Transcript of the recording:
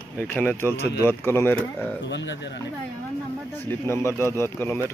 এখানে চলছে দোয়াত কলমের স্লিপ নাম্বার দেওয়া দোয়াত কলমের।